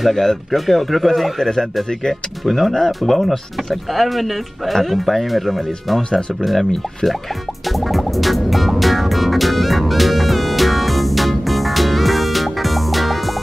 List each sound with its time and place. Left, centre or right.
0.0 s speech: centre
1.4 s speech: centre
2.4 s speech: centre
7.9 s music: centre